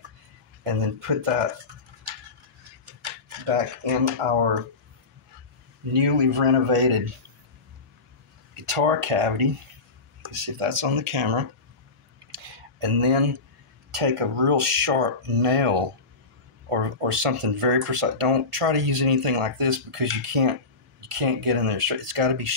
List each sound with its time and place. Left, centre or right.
0.7 s speech: right
3.4 s speech: right
6.0 s speech: right
8.5 s speech: right
12.8 s speech: right